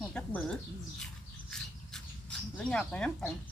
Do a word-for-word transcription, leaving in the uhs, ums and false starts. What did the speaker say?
จักบือ บือหยอกไปน้ำกัน